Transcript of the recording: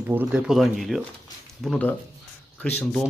Boru depodan geliyor. Bunu da kışın don.